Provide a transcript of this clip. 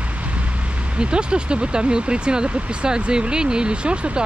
Не то, что чтобы там, мил, прийти, надо подписать заявление или еще что-то.